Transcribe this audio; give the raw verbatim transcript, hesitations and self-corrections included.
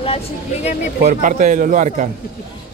Por parte de los Luarca.